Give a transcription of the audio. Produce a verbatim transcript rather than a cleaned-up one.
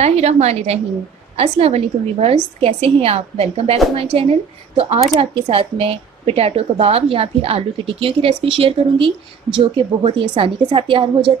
बिस्मिल्लाहिर्रहमानिर्रहीम। अस्सलाम वालेकुम व्यूअर्स, कैसे हैं आप? Welcome back to my channel. तो आज आपके साथ मैं पोटैटो कबाब या फिर आलू की टिक्कियों की रेसिपी शेयर करूंगी, जो कि बहुत ही आसानी के साथ तैयार हो जाती।